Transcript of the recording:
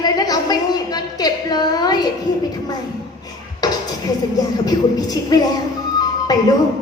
เลยแล้วเราไม่มีเงินเก็บเลย จะเครียดไปทำไม ฉันเคยสัญญากับพี่ขุนพิชิตไว้แล้ว ไปลูก